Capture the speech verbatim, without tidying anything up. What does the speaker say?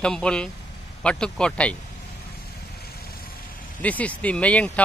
Temple, Pattukkottai. This is the main.